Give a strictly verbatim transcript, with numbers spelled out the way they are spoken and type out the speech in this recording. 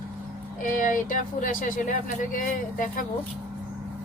এটা পুরো শেষ হলে আপনাদেরকে দেখাবো।